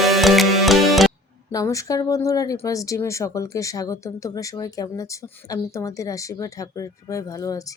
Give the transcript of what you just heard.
নমস্কার বন্ধুরা, রিপাস ডিমে সকলকে স্বাগতম। তোমরা সবাই কেমন আছো? আমি তোমাদের আশীর্বাদ ঠাকুরের কৃপায় ভালো আছি।